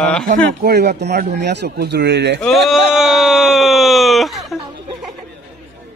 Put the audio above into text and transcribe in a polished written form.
নকৰিবা তোমাৰ ধুনীয়া চকু জুৰিৰে।